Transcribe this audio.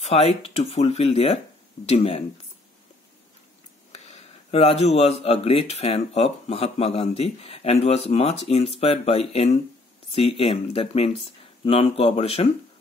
Fight to fulfill their demands. Raju was a great fan of Mahatma Gandhi and was much inspired by NCM, that means Non-Cooperation